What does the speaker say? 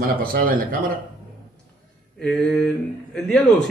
Semana pasada en la Cámara. El diálogo.